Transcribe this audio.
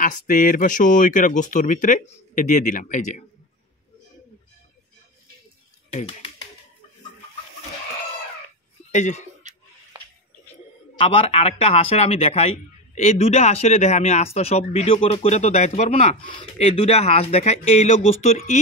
আস্তে এরপর সই করে গোস্তর ভিতরে দিয়ে দিলাম। এই যে, এই যে, এই যে। আবার আরেকটা হাঁসের আমি দেখাই, এই দুইটা হাঁসের দেখাই, আমি আস্তে সব ভিডিও করে করে তো দেখাইতে পারবো না। এই দুইটা হাঁস দেখাই, এই হলো গোস্তর।